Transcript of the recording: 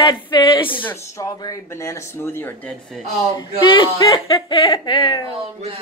Dead fish. It's either strawberry banana smoothie or dead fish. Oh, God. Oh, no.